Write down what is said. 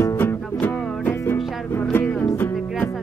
No por escuchar corridos te creas.